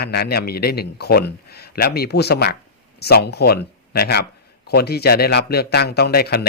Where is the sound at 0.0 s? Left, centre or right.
Left.